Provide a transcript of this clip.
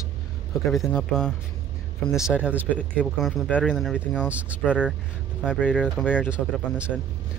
Hook everything up from this side, have this cable coming from the battery, and then everything else, the spreader, the vibrator, the conveyor, just hook it up on this side.